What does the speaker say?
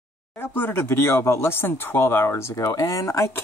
I uploaded a video about less than 12 hours ago, and I